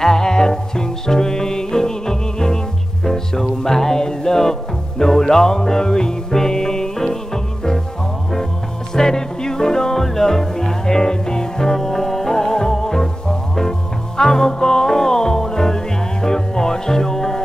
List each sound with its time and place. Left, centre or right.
0.0 s music: centre
8.9 s music: left